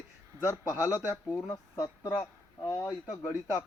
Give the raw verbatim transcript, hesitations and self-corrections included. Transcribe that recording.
जर पाहिलं तर पूर्ण सतरा अं, इथं गडीचा.